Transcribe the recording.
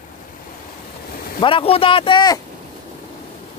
Barakuda, ate!